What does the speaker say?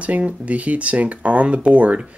Mounting the heatsink on the board,